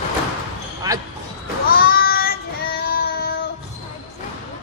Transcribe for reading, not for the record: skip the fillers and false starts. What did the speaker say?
1, 2.